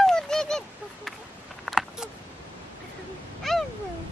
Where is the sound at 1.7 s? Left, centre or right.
Centre.